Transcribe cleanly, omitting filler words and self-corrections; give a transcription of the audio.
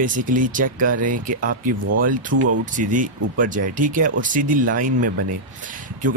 Basically check कर रहे हैं कि आपकी वॉल थ्रू आउट सीधी ऊपर जाए, ठीक है, और सीधी लाइन में बने, क्योंकि।